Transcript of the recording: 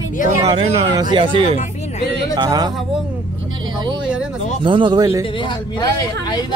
Con arena, así, así. Pero yo le echaba jabón, jabón y arena. No, no duele. Te deja, mira, ahí.